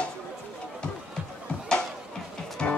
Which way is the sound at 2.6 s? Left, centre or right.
Centre.